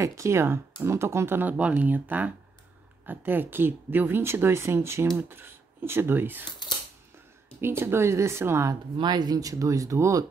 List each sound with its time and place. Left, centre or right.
0.0 s speech: right
1.5 s speech: centre
7.6 s speech: right
8.9 s speech: right